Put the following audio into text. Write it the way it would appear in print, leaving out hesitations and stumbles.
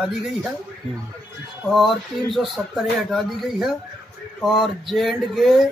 दी गई है और 370 हटा दी गई है और J&K।